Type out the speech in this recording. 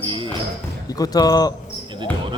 2쿼터. 애들이 어려.